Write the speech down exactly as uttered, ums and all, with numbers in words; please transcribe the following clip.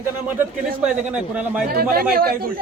त्यांना मदत केलीच पाहिजे का नाही? कुणाला माहित, तुम्हाला माहित काही गोष्टी.